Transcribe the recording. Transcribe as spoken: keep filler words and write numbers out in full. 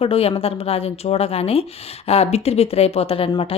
యమధర్మరాజుని చూడగానే బిత్తిరి బిత్తిరి అయిపోతాడనమాట.